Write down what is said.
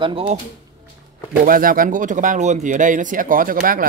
Cán gỗ, bộ ba dao cán gỗ cho các bác luôn. Thì ở đây nó sẽ có cho các bác là.